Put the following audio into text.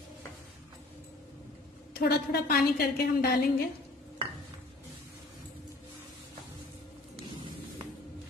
थोड़ा थोड़ा पानी करके हम डालेंगे।